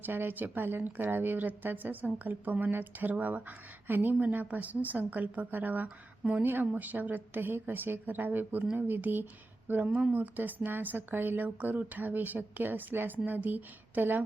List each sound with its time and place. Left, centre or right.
0.0 s speech: right